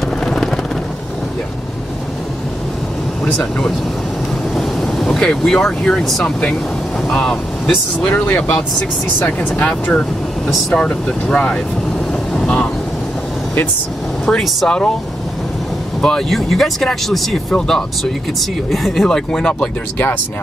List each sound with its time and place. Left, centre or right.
0.2 s vehicle: centre
3.3 s speech: centre
8.1 s speech: left
9.7 s speech: centre
12.4 s vehicle: centre
14.2 s speech: centre
16.0 s speech: centre